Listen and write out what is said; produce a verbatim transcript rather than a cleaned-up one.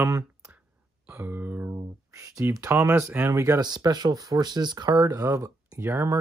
Uh, Steve Thomas, and we got a Special Forces card of Jaromir.